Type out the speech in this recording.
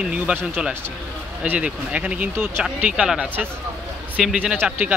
New version চলে আসছে। এই যে দেখুন, এখানে কিন্তু চারটি কালার আছে, সেম ডিজাইনের চারটি।